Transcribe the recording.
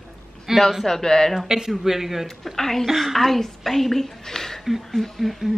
That was so good. It's really good. Ice, ice, baby.